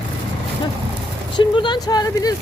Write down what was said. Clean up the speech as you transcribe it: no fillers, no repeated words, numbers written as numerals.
Heh. Şimdi buradan çağırabiliriz.